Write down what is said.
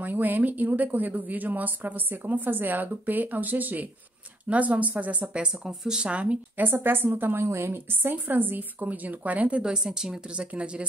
Tamanho M e no decorrer do vídeo eu mostro pra você como fazer ela do P ao GG. Nós vamos fazer essa peça com fio charme. Essa peça no tamanho M, sem franzir, ficou medindo 42 centímetros aqui na direção.